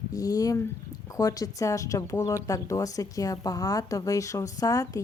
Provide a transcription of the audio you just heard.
І хочеться, щоб було так досить багато. Вийшов сад.